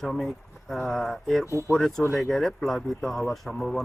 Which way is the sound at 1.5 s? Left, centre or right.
Left.